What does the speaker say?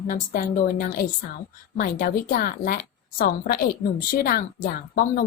นำแสดงโดยนางเอกสาวใหม่ดาวิกา และสองพระเอกหนุ่มชื่อดังอย่างป้องน